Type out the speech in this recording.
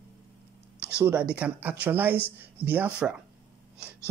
so that they can actualize Biafra.